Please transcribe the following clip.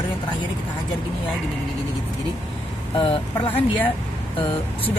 Yang terakhir kita hajar gini ya, gini gini gini gitu. Jadi perlahan dia sudah.